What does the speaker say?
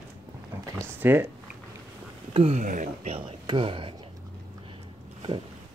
Okay, sit. Good, Billy. Good. Good.